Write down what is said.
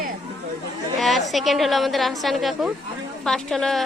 আর second হলো আমাদের আহসান কাকু, ফার্স্ট হলো।